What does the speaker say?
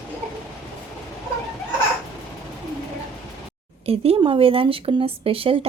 ఇది మా వేదాంశకున్న స్పెషల్.